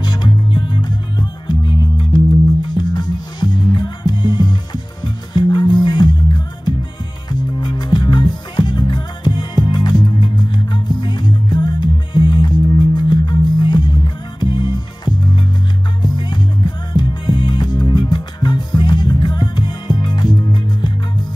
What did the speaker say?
(no speech)